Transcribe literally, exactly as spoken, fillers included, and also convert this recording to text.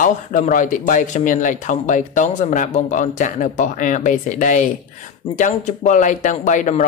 តម្រុយទីបីខ្ញុំមានលេខធំបីខ្ទង់សម្រាប់បងប្អូនចាក់នៅប៉ុស្តិ៍ A B C D។ អញ្ចឹងចំពោះលេខទាំងបីតម្រុយ។